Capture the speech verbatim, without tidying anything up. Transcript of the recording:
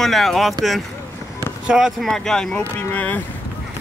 That often. Shout out to my guy Mopey, man.